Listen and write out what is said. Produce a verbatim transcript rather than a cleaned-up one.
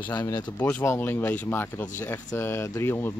Zijn we net de boswandeling wezen maken. Dat is echt uh, driehonderd.